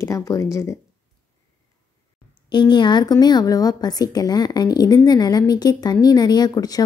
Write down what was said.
தான் புரிஞ்சுது. எங்கள் யாருக்குமே அவ்வளோவா பசிக்கலை. அண்ட் இருந்த நிலைமைக்கு தண்ணி நிறையா குடித்தா.